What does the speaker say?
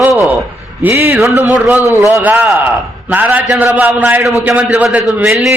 ఈ 2-3 రోజుల్లోగా నారా చంద్రబాబు నాయుడు ముఖ్యమంత్రి వద్దకు వెళ్ళి.